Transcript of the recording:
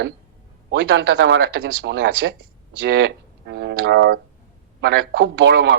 ওই দানটাতে আমার একটা জিনিস মনে আছে যে মানে খুব বড়।